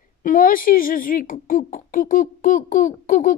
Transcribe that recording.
Moi aussi, je suis coucou coucou coucou coucou.